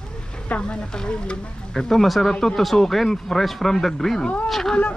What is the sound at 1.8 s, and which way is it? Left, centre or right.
Speech, centre.